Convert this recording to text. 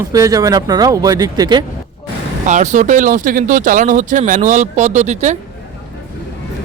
পেয়ে যাবেন আপনারা উভয় দিক থেকে। আর ছোটো এই লঞ্চটি কিন্তু চালানো হচ্ছে ম্যানুয়াল পদ্ধতিতে।